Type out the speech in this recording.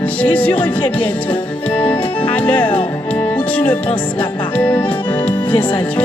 Jésus revient bientôt, à l'heure où tu ne penseras pas. Viens à lui.